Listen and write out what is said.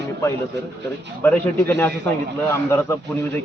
मी पाहिलं सर, तर बऱ्याचशा ठिकाणी असं सांगितलं, आमदाराचा फोन येऊ दे.